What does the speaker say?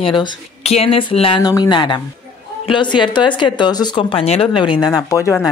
Quienes la nominaran. Lo cierto es que todos sus compañeros le brindan apoyo a.